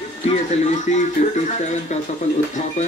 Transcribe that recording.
PSLV C-57 का सफल उत्थापन।